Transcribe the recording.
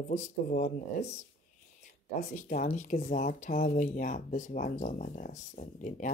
Bewusst geworden ist, dass ich gar nicht gesagt habe, ja, bis wann soll man das? Den